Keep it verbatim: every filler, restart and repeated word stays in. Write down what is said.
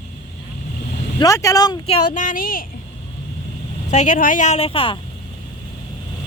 รถจะลงเกี่ยวนานี้ ใส่เกียร์ถอยยาวเลยค่ะ